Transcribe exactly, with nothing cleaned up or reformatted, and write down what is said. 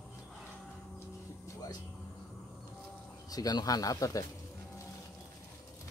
Siga nu handap teh.